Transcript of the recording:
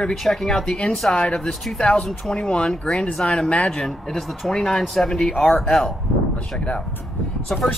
Going to be checking out the inside of this 2021 Grand Design Imagine. It is the 2970 RL. Let's check it out. So first